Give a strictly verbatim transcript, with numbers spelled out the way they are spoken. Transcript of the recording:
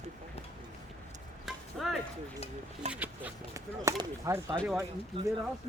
다리, 다리 와, 이래라.